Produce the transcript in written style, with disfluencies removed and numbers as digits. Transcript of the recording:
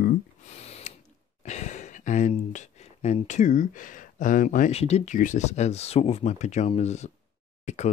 And two, I actually did use this as sort of my pajamas because.